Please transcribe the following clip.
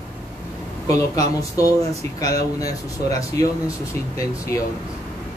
Colocamos todas y cada una de sus oraciones, sus intenciones.